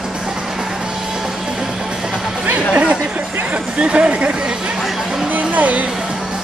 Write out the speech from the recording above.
Hindi na eh.